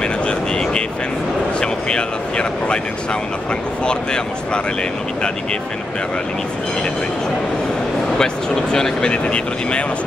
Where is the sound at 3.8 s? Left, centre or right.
Centre.